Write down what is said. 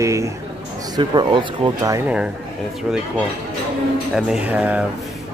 A super old school diner, and it's really cool. And they have